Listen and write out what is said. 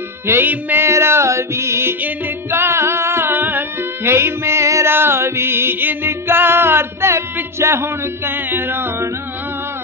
है मेरा भी इनकार, है मेरा भी इनकार, ते पिछे हुण कह राना।